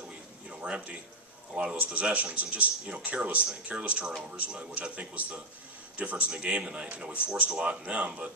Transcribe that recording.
We, were empty a lot of those possessions and just, careless turnovers, which I think was the difference in the game tonight. We forced a lot in them, but